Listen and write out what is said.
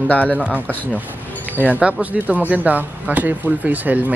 Sandalan ng angkas nyo. Ayan, tapos dito maganda kasi yung full face helmet.